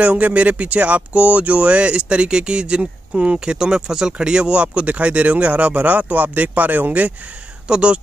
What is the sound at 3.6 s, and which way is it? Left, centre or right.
Speech, centre.